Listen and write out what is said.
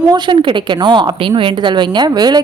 Promotion கிடைக்கணும் அப்படின்னு வேண்டுதல் வைங்க. வேலை.